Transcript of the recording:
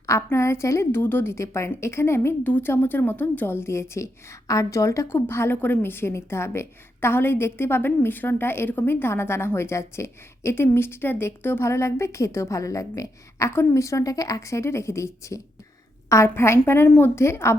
আপনারা চাইলে দুধও দিতে পারেন। এখানে আমি 2 চামচের মতন জল দিয়েছি। আর জলটা খুব ভালো করে মিশিয়ে নিতে হবে, তাহলেই দেখতে পাবেন মিশ্রণটা এরকমই দানা দানা হয়ে যাচ্ছে। এতে মিষ্টিটা দেখতেও ভালো লাগবে, খেতেও ভালো লাগবে। এখন মিশ্রণটাকে এক সাইডে রেখে দিচ্ছি। আর ফ্রাইং প্যানের মধ্যে।